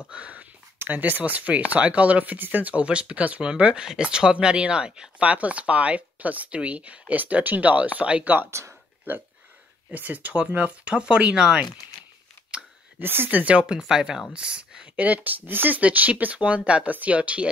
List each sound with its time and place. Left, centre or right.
0.1 s a sound: right
0.7 s speech: right; by 5.1 s centre
5.2 s speech: right
8.5 s speech: right
9.8 s speech: right
13.0 s speech: right
13.4 s speech: right
13.7 s speech: centre
15.0 s speech: right